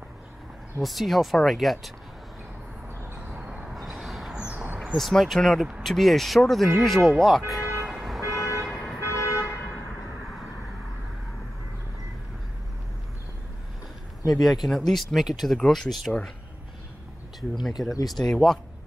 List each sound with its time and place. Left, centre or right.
0.8 s speech: centre
2.9 s vehicle: right
3.3 s vehicle: centre
3.7 s vehicle: centre
4.4 s a sound: centre
4.9 s speech: centre
7.8 s vehicle: centre
8.3 s vehicle: left
8.6 s vehicle: centre
9.0 s toot: left
14.3 s speech: centre
17.6 s speech: centre